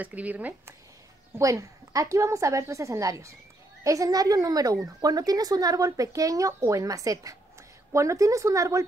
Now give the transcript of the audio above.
Escribirme. Bueno, aquí vamos a ver tres escenarios. Escenario número 1, cuando tienes un árbol pequeño o en maceta. Cuando tienes un árbol